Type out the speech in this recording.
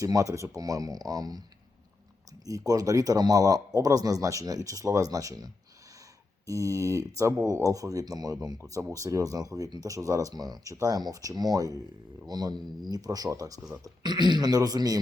Матрицю, по-моєму. І кожна літера мала образне значення і числове значення. І це був алфавіт, на мою думку. Це був серйозний алфавіт, не те, що зараз ми читаємо, вчимо, і воно ні про що, так сказати. Ми не розуміємо.